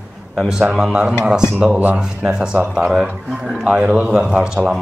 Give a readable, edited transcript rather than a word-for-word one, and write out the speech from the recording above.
Və müsəlmanların arasında olan fitnə fəsadları, ayrılıq və parçalanmaları.